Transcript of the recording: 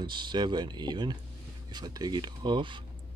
7 even. If I take it off.